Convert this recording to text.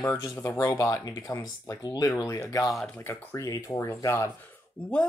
Merges with a robot and he becomes, like, literally a god, like a creatorial god. Well,